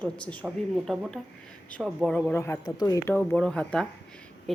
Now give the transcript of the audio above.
হচ্ছে সবই মোটা মোটা, সব বড় বড় হাতা। তো এটাও বড় হাতা।